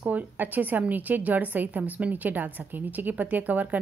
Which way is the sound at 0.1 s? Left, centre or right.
Right.